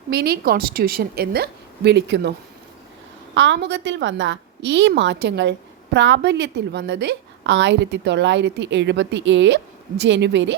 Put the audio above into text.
Mini constitution എന്ന് വിളിക്കുന്നു. ആമുഖത്തിൽ വന്ന ഈ മാറ്റങ്ങൾ പ്രാബല്യത്തിൽ വന്നത് 1977 ജനുവരി.